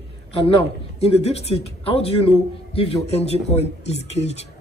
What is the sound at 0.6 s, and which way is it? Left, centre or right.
Speech, left.